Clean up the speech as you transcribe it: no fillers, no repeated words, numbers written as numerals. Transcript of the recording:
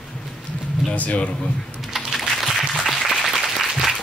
안녕하세요, 여러분.